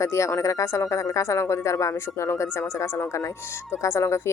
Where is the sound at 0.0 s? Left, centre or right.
Left.